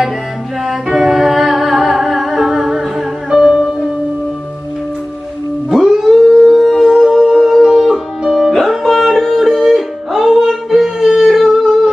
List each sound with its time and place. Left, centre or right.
0.7 s music: centre
5.7 s music: centre
6.2 s howl: centre
6.9 s music: centre
8.2 s music: centre
8.9 s music: centre